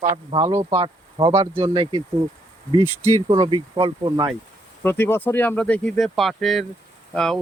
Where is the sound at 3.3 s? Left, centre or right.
Right.